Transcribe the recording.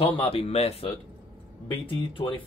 Tone mapping method, BT25.